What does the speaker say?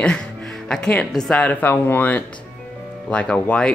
I can't decide if I want like a white